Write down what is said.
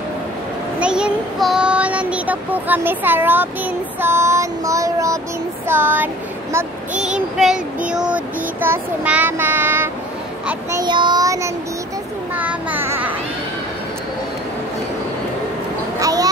Ngayon po, nandito po kami sa Robinson, Mall Robinson. Mag-i-interview dito si Mama. At ngayon, nandito si Mama. Ayan.